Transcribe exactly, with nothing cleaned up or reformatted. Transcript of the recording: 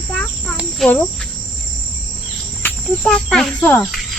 বলো। দেখছো?